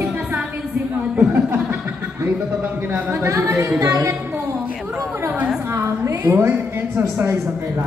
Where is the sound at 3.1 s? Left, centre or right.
Right.